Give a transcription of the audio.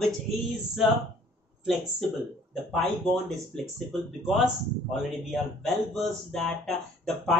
Which is flexible. The pi bond is flexible because already we are well versed that the pi